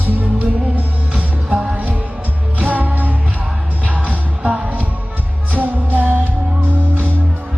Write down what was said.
ชีวิต ไป แค่ผ่านผ่านไป เท่านั้น